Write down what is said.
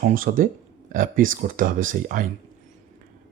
সংসদে পেশ করতে হবে সেই আইন।